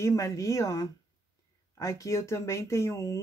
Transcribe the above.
Cima ali, ó. Aqui eu também tenho um.